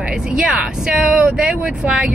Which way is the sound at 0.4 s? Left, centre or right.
Centre.